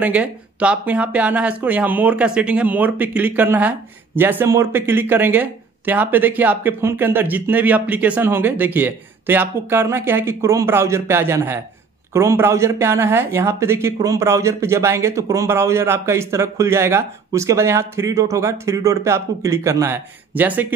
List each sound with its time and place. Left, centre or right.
0.0 s speech: centre